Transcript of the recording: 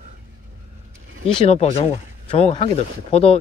이씨 높아가 좋은 거 한 개도 없어요. 포도.